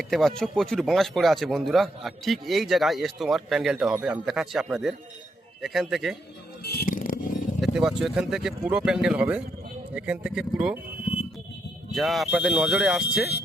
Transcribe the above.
দেখতে পাচ্ছ প্রচুর বাঁশ পড়ে আছে বন্ধুরা। আর ঠিক এই জায়গায় ইজতেমার প্যান্ডেলটা হবে, আমি দেখাচ্ছি আপনাদের। এখান থেকে দেখতে পাচ্ছ, এখান থেকে পুরো প্যান্ডেল হবে, এখান থেকে পুরো যা আপনাদের নজরে আসছে।